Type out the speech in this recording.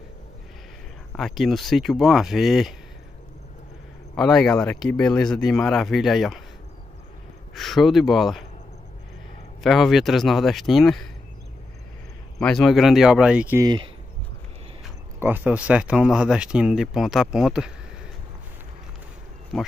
Aqui no sítio Bom Haver. Olha aí, galera, que beleza de maravilha aí, ó. Show de bola. Ferrovia Transnordestina. Mais uma grande obra aí que corta o sertão nordestino de ponta a ponta.